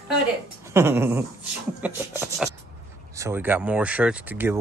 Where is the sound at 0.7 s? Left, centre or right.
Centre.